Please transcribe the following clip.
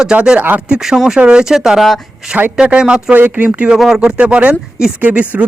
যাদের আর্থিক সমস্যা রয়েছে তারা 60 টাকায় মাত্র এই ক্রিমটি ব্যবহার করতে পারেন স্কেবিস।